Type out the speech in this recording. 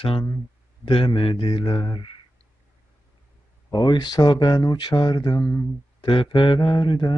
Demediler. Oysa ben uçardım tepelerden.